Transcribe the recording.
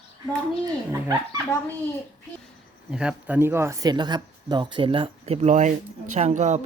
ดอกนี่ นี่ครับ ดอกนี่พี่ นะครับ ตอนนี้ก็เสร็จแล้วครับ ดอกเสร็จแล้วเรียบร้อยช่างก็